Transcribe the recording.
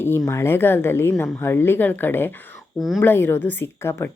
ಈ ಮಳೆಗಾಲದಲ್ಲಿ ನಮ್ಮ ಹಳ್ಳಿಗಳ ಕಡೆ ಉಂಬಳ ಇರೋದು ಸಿಕ್ಕಾಪಟ್ಟೆ.